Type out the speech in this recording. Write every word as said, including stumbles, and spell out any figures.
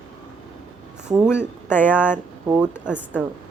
फूल तयार होत असतं.